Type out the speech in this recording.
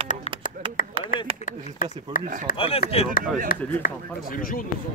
J'espère que c'est pas lui le central. Ah ouais, si, c'est lui le central. C'est le jaune.